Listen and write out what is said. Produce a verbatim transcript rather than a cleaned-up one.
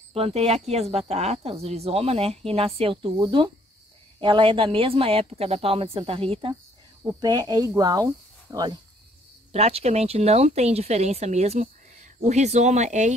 Plantei aqui as batatas, os rizomas, né? E nasceu tudo. Ela é da mesma época da palma de Santa Rita. O pé é igual, olha. Praticamente não tem diferença mesmo. O rizoma é